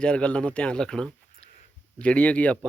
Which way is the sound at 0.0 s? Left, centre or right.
Centre.